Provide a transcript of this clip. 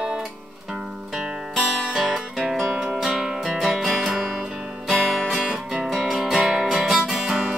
(no speech)